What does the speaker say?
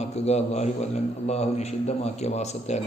അള്ളാഹു നിഷിദ്ധമാക്കിയ മാസത്തെ.